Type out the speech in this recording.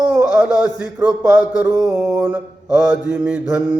आलासी कृपा करून, आजी मी धन्य.